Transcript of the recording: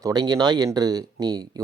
தொடங்கினாய் என்று நீ.